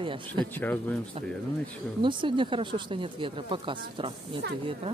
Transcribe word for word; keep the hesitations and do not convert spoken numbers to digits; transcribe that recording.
Ще час будемо стояти. Ну нічого. Но сегодня хорошо, что нет ветра. Пока с утра нет ветра.